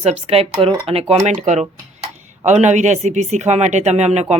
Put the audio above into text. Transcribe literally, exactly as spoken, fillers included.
Subscribe કરો અને comment કરો. અવનવી રેસીપી શીખવા માટે તમે અમને કોમેન્ટ.